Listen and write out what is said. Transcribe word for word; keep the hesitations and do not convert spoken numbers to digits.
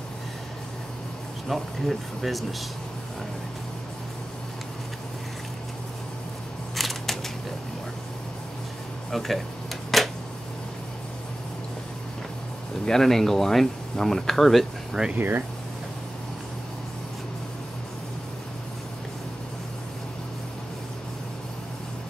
It's not good for business. All right. Don't need that anymore. Okay. I've got an angle line. Now I'm gonna curve it right here.